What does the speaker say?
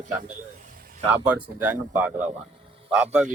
சமையல் சாப்பாடு செஞ்சாங்கன்னு பார்க்கலாம் வாங்க. பாப்பா.